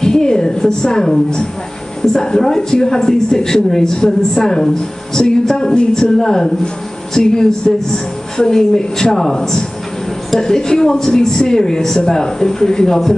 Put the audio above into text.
Hear the sound. Is that right? You have these dictionaries for the sound, so you don't need to learn to use this phonemic chart. But if you want to be serious about improving your